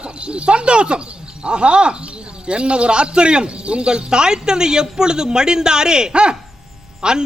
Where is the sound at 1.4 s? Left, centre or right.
Right.